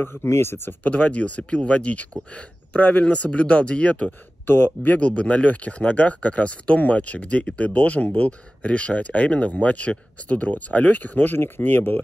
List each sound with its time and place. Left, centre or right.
0.0 s speech: left
0.8 s speech: left
4.5 s speech: left
4.8 s speech: left